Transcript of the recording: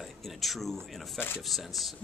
In a true and effective sense.